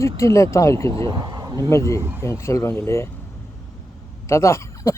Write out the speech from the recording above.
இருட்டில் தான் இருக்குது நிம்மதி என் செல்வங்களே. தாத்தா.